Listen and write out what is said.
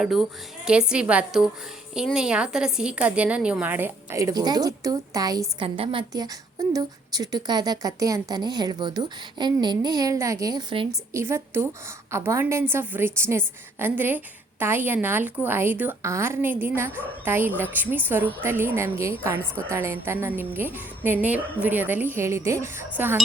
ಲಾಡು, ಕೇಸರಿ ಬಾತು, ಇನ್ನು ಯಾವ ಥರ ಸಿಹಿ ಖಾದ್ಯನ ನೀವು ಮಾಡಿ ಇಡ್ಬೋದು. ಇದಾಗಿತ್ತು ತಾಯಿ ಸ್ಕಂದಮಾತೆಯ ಒಂದು ಚುಟುಕಾದ ಕತೆ ಅಂತಲೇ ಹೇಳ್ಬೋದು. ಆ್ಯಂಡ್ ನಿನ್ನೆ ಹೇಳ್ದಾಗೆ ಫ್ರೆಂಡ್ಸ್, ಇವತ್ತು ಅಬಾಂಡೆನ್ಸ್ ಆಫ್ ರಿಚ್ನೆಸ್ ಅಂದರೆ ತಾಯಿಯ 4, 5, 6ನೇ ದಿನ ತಾಯಿ ಲಕ್ಷ್ಮೀ ಸ್ವರೂಪದಲ್ಲಿ ನಮಗೆ ಕಾಣಿಸ್ಕೋತಾಳೆ ಅಂತ ನಾನು ನಿಮಗೆ ನಿನ್ನೆ ವಿಡಿಯೋದಲ್ಲಿ ಹೇಳಿದ್ದೆ. ಸೊ.